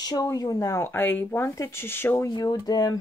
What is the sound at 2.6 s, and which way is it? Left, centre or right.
Speech, left.